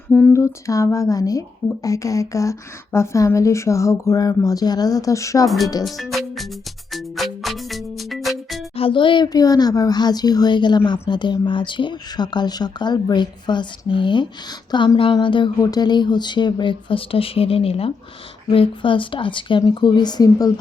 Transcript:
সুন্দর চা বাগানে একা একা বা ফ্যামিলি সহ ঘোরার মজা আলাদা, তার সব details. Hello everyone, আবার হাজির হয়ে গেলাম আপনাদের মাঝে সকাল সকাল ব্রেকফাস্ট নিয়ে। তো আমরা আমাদের হোটেলেই হচ্ছে ব্রেকফাস্টটা সেরে নিলাম। ব্রেকফাস্ট আজকে আমি খুবই সিম্পল।